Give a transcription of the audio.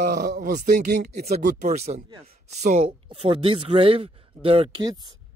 Was thinking it's a good person. Yes. So for this grave, their kids.